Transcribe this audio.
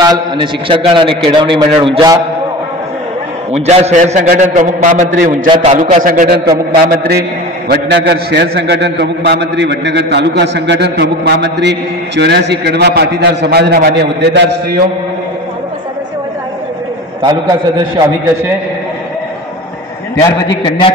અને શિક્ષકગણ અને કેળવણી મંડળ ઊંઝા, ઊંઝા શહેર સંગઠન પ્રમુખ મહામંત્રી, ઊંઝા તાલુકા સંગઠન પ્રમુખ મહામંત્રી, વડનગર શહેર સંગઠન પ્રમુખ મહામંત્રી, વડનગર તાલુકા સંગઠન પ્રમુખ મહામંત્રી, 84 કડવા પાટીદાર સમાજના માન્ય હોદ્દેદારશ્રીઓ, તાલુકા સદસ્યો આવી જશે. ત્યાર પછી કન્યા.